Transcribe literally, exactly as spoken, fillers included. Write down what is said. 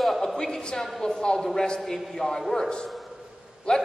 A, a quick example of how the REST A P I works. Let